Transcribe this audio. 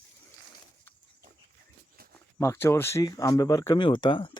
मागच्या वर्षी आंबेबार कमी होता.